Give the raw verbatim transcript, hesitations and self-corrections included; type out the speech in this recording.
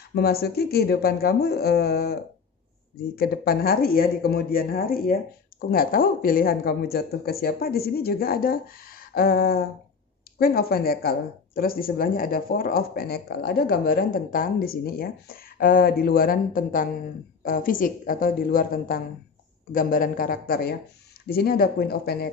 Memasuki kehidupan kamu uh, di kedepan hari ya, di kemudian hari ya. Aku nggak tahu pilihan kamu jatuh ke siapa. Di sini juga ada uh, Queen of Pentacle. Terus di sebelahnya ada Four of Pentacle. Ada gambaran tentang di sini ya, uh, di luaran tentang uh, fisik atau di luar tentang gambaran karakter ya. Di sini ada Queen of Pentacle.